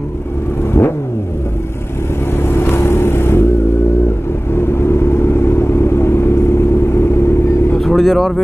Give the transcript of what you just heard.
तो थोड़ी देर और।